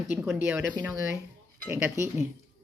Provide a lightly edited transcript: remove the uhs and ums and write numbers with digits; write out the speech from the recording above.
กินคนเดียวเด้อพี่น้องเอ้ยแกงกะทินี่